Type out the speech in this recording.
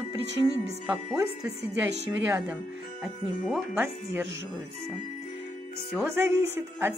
Причинить беспокойство сидящим рядом, от него воздерживаются. Все зависит от